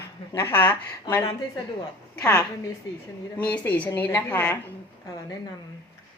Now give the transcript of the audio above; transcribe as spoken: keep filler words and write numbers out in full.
นะคะ มัน เอาตามที่สะดวก ค่ะ มันมีสี่ชนิด มีสี่ชนิดนะคะ แต่ที่อยากเอ่อแนะนำ